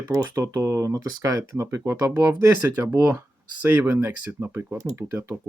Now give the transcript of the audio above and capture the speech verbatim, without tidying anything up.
Просто то натискаєте, наприклад, або F десять, або Save and Exit, наприклад. Ну, тут я таку.